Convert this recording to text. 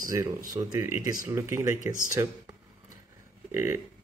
0. So it is looking like a step.